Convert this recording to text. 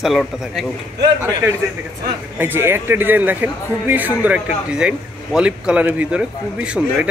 সালোয়ারটা থাকবে। ওকে, আরেকটা ডিজাইন দেখাচ্ছি। এই যে একটা ডিজাইন দেখেন, খুবই সুন্দর একটা ডিজাইন, অলিভ কালারের ভিতরে, খুবই সুন্দর। এটা।